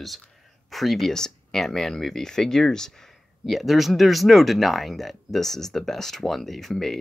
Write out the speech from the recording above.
Previous Ant-Man movie figures. Yeah, there's no denying that this is the best one they've made.